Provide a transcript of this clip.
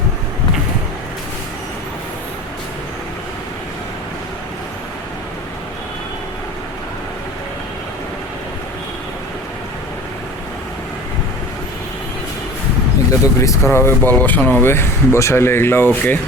এগুলো তো গ্রিস করা হবে, বল বসানো হবে, বসাইলে এগুলা ওকে।